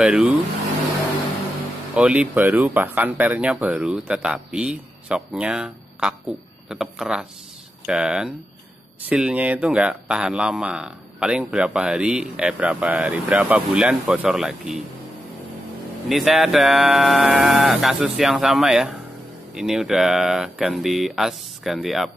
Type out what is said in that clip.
Baru, oli baru, bahkan pernya baru, tetapi soknya kaku, tetap keras, dan silnya itu nggak tahan lama. Paling berapa hari, berapa bulan bocor lagi. Ini saya ada kasus yang sama ya. Ini udah ganti as, ganti.